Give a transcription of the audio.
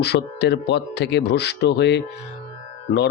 সত্যের পথ থেকে ভ্রষ্ট হয়ে।